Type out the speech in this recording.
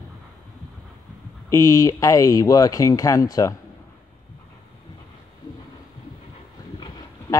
EA working canter.